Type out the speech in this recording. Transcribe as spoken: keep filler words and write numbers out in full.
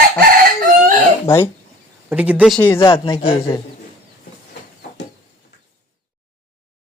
ভাই, ওটা কি দেশি জাত নাকি এসে?